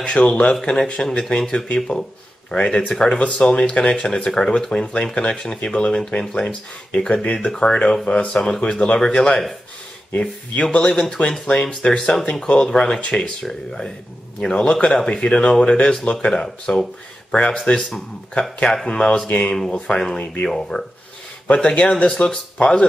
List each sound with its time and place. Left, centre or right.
0.0 s speech: left
2.5 s speech: left
2.9 s speech: centre
10.8 s speech: centre
19.5 s speech: centre
21.5 s speech: left